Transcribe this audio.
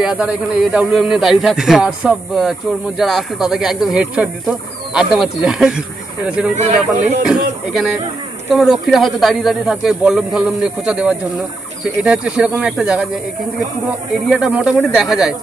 তারা এখানে AWM নিয়ে দাঁড়িয়ে থাকতো, আর সব চোর মোর যারা আসতো তাদেরকে একদম হেডশট দিত, আড্ডা মারছে যায়। এটা সেরকম কোনো ব্যাপার নেই। এখানে তোমার রক্ষীরা হয়তো দাঁড়িয়ে দাঁড়িয়ে থাকতো এই বল্লম টল্লম নিয়ে খোঁচা দেওয়ার জন্য। এটা হচ্ছে সেরকম একটা জায়গা যে এখান থেকে পুরো এরিয়াটা মোটামুটি দেখা যায়।